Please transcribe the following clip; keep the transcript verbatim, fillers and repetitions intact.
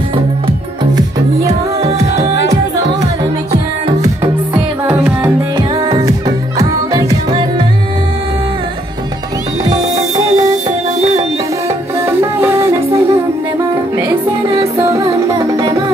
Yo jazolarmikan sevaman deya aldaganlarni. Men seni sevaman dema, hamma yana sayman dema, men seni sog'indim dema.